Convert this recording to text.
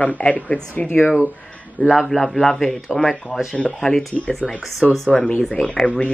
From Adequate Studio. Love, love, love it. Oh my gosh, and the quality is like so, so amazing. I really